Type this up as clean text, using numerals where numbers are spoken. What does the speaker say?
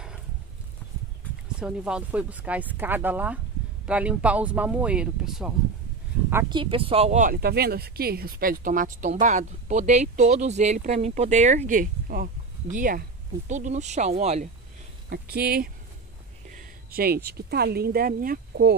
Seu Nivaldo foi buscar a escada lá pra limpar os mamoeiros, pessoal. Aqui, pessoal, olha, tá vendo aqui? Os pés de tomate tombado. Podei todos eles pra mim poder erguer, ó. Guiar, com tudo no chão, olha. Aqui, gente, que tá linda é a minha couve.